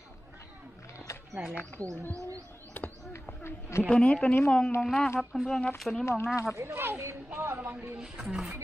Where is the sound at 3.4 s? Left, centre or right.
Left.